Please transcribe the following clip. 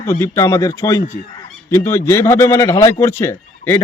তো দ্বীপটা আমাদের 6 ইঞ্চি, কিন্তু যেভাবে মানে ঢালাই করছে এই।